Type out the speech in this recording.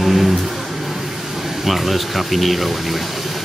Well, there's Caffè Nero anyway.